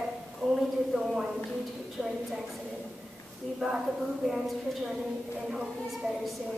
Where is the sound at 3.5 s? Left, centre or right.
Centre.